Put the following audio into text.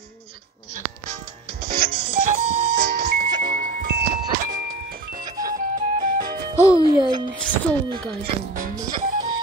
Oh yeah, I'm sorry guys.